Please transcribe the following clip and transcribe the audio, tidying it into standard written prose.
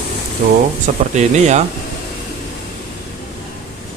Tuh, seperti ini ya.